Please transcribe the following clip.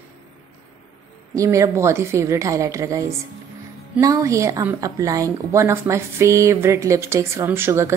ये मेरा बहुत ही favourite highlighter है guys. Now here I am applying one of my favourite lipsticks from Sugar.